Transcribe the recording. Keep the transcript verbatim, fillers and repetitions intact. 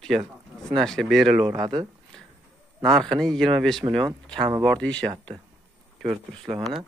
Sinashga berilaveradi. Narxini yigirma besh million kami bor deyishyapti. Ko'rib turibsizlar mana.